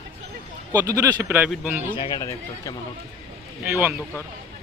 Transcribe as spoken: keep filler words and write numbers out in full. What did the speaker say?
কত দূরে সে প্রাইভেট বন্ধু? জায়গাটা দেখতো কেমন হতো। এই অন্ধকার।